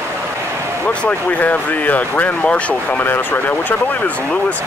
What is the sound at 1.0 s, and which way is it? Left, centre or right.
Speech, left.